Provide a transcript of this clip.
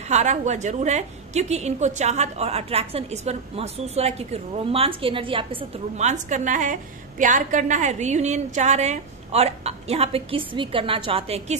हारा हुआ जरूर है, क्योंकि इनको चाहत और अट्रैक्शन इस पर महसूस हो रहा है, क्योंकि रोमांस की एनर्जी, आपके साथ रोमांस करना है, प्यार करना है, रीयूनियन चाह रहे हैं और यहाँ पे किस भी करना चाहते हैं। किस।